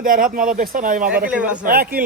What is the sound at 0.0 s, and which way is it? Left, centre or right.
Speech, right.